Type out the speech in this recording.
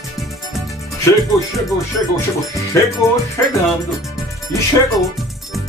Chegou, chegou, chegou, chegou, chegou, chegando. E chegou.